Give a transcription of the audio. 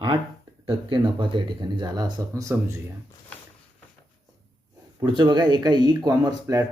8% नफा त्या ठिकाणी झाला असं आपण समजूया. पुढचं बघा, एका ई कॉमर्स.